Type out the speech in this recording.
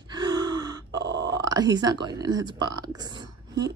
Oh, he's not going in his box. He